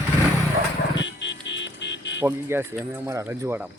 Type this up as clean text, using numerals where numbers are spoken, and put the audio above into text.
પહોંચી ગયા છીએ અમે અમારા રજવાડામાં.